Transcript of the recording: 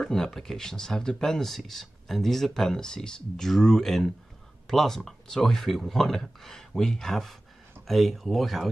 Certain applications have dependencies, and these dependencies drew in Plasma. So if we want to, we have a logout.